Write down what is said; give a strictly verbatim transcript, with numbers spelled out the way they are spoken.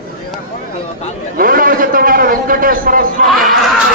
మూడవ జత వారు వెంకటేశ్వర స్వామి.